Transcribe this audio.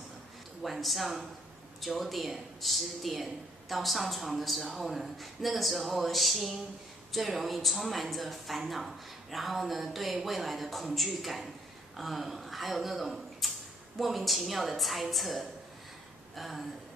晚上9点、10点到上床的时候呢，那个时候心最容易充满着烦恼，然后呢，对未来的恐惧感，还有那种莫名其妙的猜测。